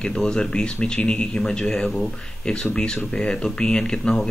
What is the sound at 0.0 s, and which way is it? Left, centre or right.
Speech, centre.